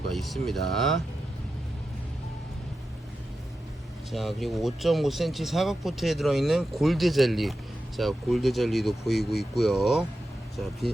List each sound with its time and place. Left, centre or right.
0.1 s speech: centre
4.1 s speech: centre